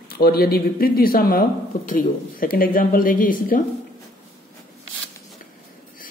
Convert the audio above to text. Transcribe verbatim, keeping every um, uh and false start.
और यदि विपरीत दिशा में हो तो थ्री हो। सेकंड एग्जाम्पल देखिए इसी का।